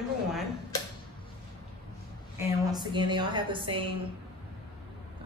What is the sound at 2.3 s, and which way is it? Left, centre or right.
A woman's voice, centre.